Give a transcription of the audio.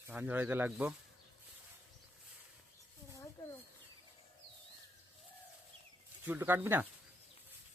ধান ঝরাইতে লাগবো। চুলটা কাটবি না?